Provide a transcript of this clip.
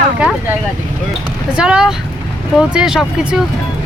তো চলো পৌঁছে সব কিছু।